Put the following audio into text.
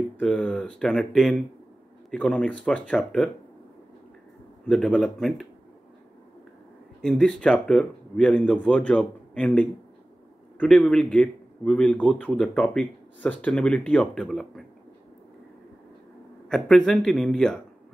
With Standard 10 Economics first chapter, the development. In this chapter, we are in the verge of ending. Today we will go through the topic sustainability of development. At present in India,